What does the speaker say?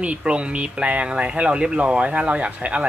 มีแปรงอะไรให้เราเรียบร้อย ถ้าเราอยากใช้อะไร